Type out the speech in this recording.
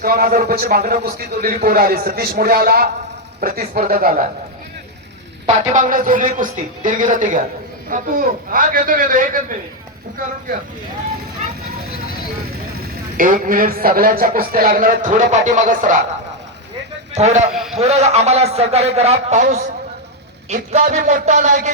51,000 रुपयाची मागणं कुस्ती जोडलेली पोरं आली. सतीश मुडे आला, प्रतिस्पर्धक आला. पाठीमागणं जोडलेली कुस्ती देणगी जाते घ्या. बापू. हा, घेतो घेतो, एकच मिनिट. पुकारून घ्या. एक मिनिट, सगळ्याच्या कुस्त्या लागणार आहेत. थोडं पाठीमागं सरा, थोडं थोडं आम्हाला सहकार्य करा. पाऊस इतका बी मोठा नाही की.